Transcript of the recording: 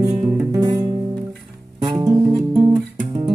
(no speech)